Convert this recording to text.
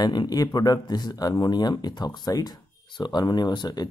And in A product, this is aluminum ethoxide. So aluminum